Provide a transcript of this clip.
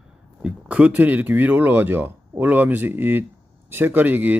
이 커튼이 이렇게 위로 올라가죠. 올라가면서 이 색깔이 여기.